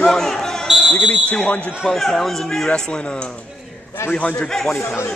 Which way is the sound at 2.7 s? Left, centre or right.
Centre.